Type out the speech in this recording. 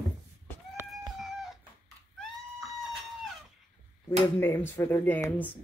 We have names for their games.